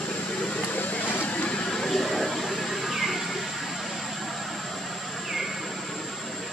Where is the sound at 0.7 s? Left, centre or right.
Left.